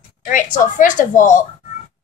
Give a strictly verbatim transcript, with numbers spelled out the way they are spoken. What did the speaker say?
Alright, so first of all,